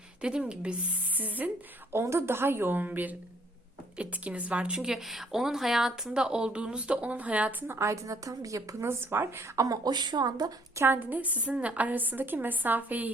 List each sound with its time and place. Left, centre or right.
0.2 s a woman's voice: centre
1.9 s a woman's voice: right; by 7.5 s centre
7.7 s a woman's voice: right
9.6 s speech: right
10.8 s a woman's voice: right
11.1 s a woman's voice: centre